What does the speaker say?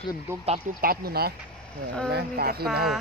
ขึ้นตุ๊บตับตุ๊บตับนู่นนะ เออ เห็นไหม มีแต่ปลา ขึ้นนะ